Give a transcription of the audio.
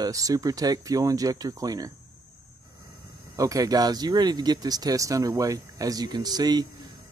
Supertec fuel injector cleaner. Okay guys, you ready to get this test underway? As you can see,